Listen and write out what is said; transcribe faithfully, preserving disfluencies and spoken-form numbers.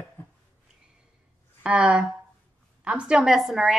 Uh, I'm still messing around.